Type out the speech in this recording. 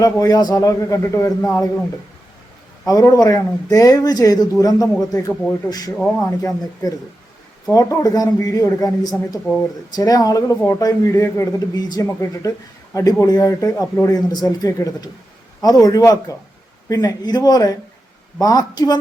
പോയി ആ സ്ഥലമൊക്കെ കണ്ടിട്ട് വരുന്ന ആളുകളുണ്ട്. അവരോട് പറയാണ്, ദയവ് ചെയ്ത് ദുരന്തമുഖത്തേക്ക് പോയിട്ട് ഷോ കാണിക്കാൻ നിൽക്കരുത്. ഫോട്ടോ എടുക്കാനും വീഡിയോ എടുക്കാനും ഈ സമയത്ത് പോകരുത്. ചില ആളുകൾ ഫോട്ടോയും വീഡിയോ ഒക്കെ എടുത്തിട്ട് BGM ഒക്കെ ഇട്ടിട്ട് അടിപൊളിയായിട്ട് അപ്ലോഡ് ചെയ്യുന്നുണ്ട്, സെൽഫിയൊക്കെ എടുത്തിട്ട്. അത് ഒഴിവാക്കുക. പിന്നെ ഇതുപോലെ ബാക്കി വന്ന